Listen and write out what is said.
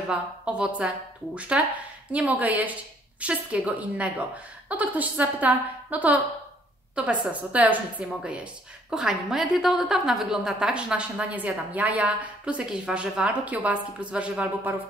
Owoce, tłuszcze. Nie mogę jeść wszystkiego innego. No to ktoś się zapyta, no to bez sensu, to ja już nic nie mogę jeść. Kochani, moja dieta od dawna wygląda tak, że na śniadanie zjadam jaja, plus jakieś warzywa, albo kiełbaski, plus warzywa, albo parówki.